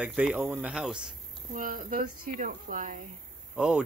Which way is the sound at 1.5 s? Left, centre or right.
Right.